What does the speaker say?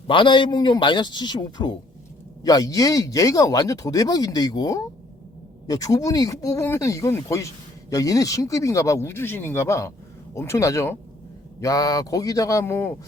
마나 회복력 마이너스 75%. 야, 얘가 완전 더 대박인데 이거? 야, 조분이 이거 뽑으면 이건 거의, 야, 얘는 신급인가봐. 우주신인가봐. 엄청나죠? 야, 거기다가 뭐.